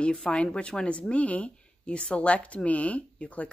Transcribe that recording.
You find which one is me, you select me, you click